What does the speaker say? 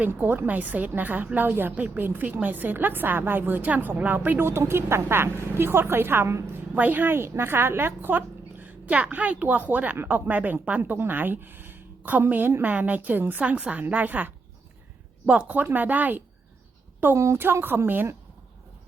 เป็น growth mindset นะคะ เราอย่าไปเป็น fixed mindset รักษา vibration ของเราไปดูตรงคลิปต่างๆ ที่โค้ชเคยทำไว้ให้นะคะ และโค้ช จะให้ตัวโค้ชออกมาแบ่งปันตรงไหน คอมเมนต์มาในเชิงสร้างสรรค์ได้ค่ะ บอกโค้ชมาได้ ตรงช่องคอมเมนต์